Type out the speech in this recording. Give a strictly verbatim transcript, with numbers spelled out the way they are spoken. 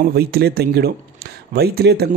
வயிற்றிலே தங்கிடும். வயிற்றிலே தங்கும்.